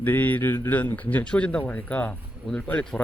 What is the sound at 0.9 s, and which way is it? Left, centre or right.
Speech, left.